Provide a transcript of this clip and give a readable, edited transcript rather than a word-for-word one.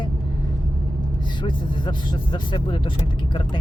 Швидше за все буде, то що він такий коротенький.